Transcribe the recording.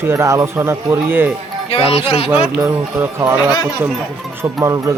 এটা আলোচনা করিয়ে আমি সেই মানুষগুলোর খাওয়া দাওয়া করছে, সব মানুষগুলো।